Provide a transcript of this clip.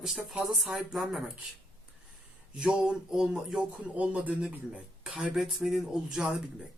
İşte fazla sahiplenmemek, yokun olmadığını bilmek, kaybetmenin olacağını bilmek.